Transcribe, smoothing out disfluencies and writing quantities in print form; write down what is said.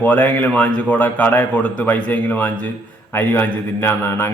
കൊലയെങ്കിലും വാങ്ങിച്ച് കടയിൽ കൊടുത്ത് പൈസയെങ്കിലും വാങ്ങിച്ച് അരി വാങ്ങിച്ച് തിന്നാന്നാണ്.